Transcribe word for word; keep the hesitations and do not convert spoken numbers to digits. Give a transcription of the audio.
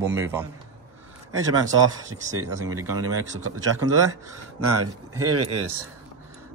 We'll move on. Engine mount's off. As you can see, it hasn't really gone anywhere because I've got the jack under there. Now, here it is.